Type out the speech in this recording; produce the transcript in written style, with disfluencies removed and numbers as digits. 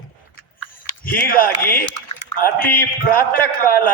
ಹೀಗಾಗಿ ಅತಿ ಪ್ರಾತಃ ಕಾಲ.